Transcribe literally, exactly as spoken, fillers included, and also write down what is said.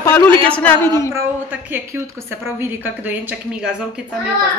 Pa lulike se ne vidi. Prav tako je cute, ko se prav vidi, kako dojenček miga z rokicami pa z.